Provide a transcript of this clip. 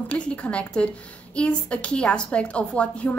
Completely connected is a key aspect of what